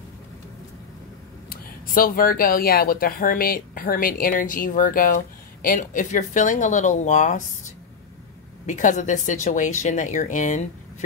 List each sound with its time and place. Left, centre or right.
1.5 s speech: left